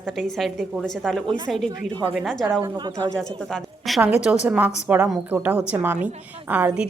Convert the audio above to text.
এই সাইড দিয়ে করেছে, তাহলে ওই সাইডে ভিড় হবে না। যারা অন্য কোথাও যাচ্ছে তো তাদের সঙ্গে চলছে মাস্ক পরা মুখে, ওটা হচ্ছে মামি। আর দিদি।